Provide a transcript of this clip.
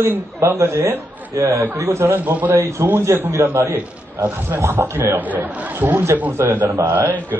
마음가짐. 예, 그리고 저는 무엇보다 이 좋은 제품이란 말이 가슴에 확 박히네요. 예, 좋은 제품을 써야 한다는 말.